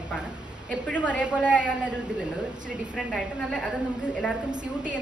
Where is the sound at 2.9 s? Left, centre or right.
Centre.